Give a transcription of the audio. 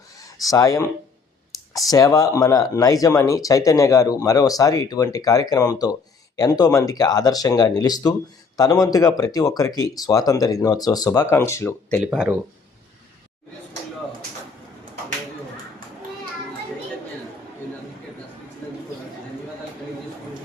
సాయం, సేవ మన నైజమని చైతన్య గారు మరోసారి ఇటువంటి కార్యక్రమంతో ఎంతోమందికి ఆదర్శంగా నిలుస్తూ తన వంతుగా ప్రతి ఒక్కరికి స్వాతంత్ర దినోత్సవ శుభాకాంక్షలు తెలిపారు. స్కూల్లో ఈరోజు చైతన్య వీళ్ళందరికీ డ్రెస్సులు ఇచ్చినందుకు ధన్యవాదాలు తెలియజేసుకుంటున్నాను.